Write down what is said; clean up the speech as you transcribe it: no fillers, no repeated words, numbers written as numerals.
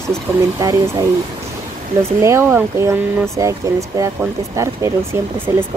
Sus comentarios ahí los leo, aunque yo no sea quien les pueda contestar, pero siempre se les